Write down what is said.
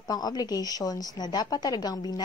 Pang obligations na dapat talagang.